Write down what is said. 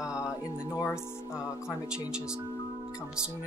In the north, climate change has come sooner.